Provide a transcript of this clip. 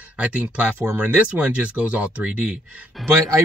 I think, platformer. And this one just goes all 3D. But I